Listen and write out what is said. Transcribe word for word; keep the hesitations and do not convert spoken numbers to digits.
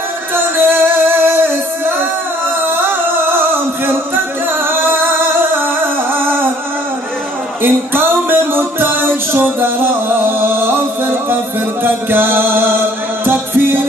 اسلام خرقه کرد، این قوم متحد شده را فرقه فرقه کرد. تکفیر.